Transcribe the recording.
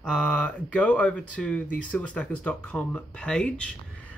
Go over to the silverstackers.com page.